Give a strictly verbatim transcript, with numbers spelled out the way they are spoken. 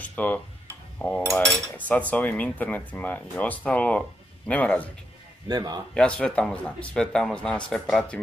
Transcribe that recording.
Što ovaj, sad sa ovim internetima i ostalo, nema razlike. Nema. Ja sve tamo znam, sve tamo znam, sve pratim.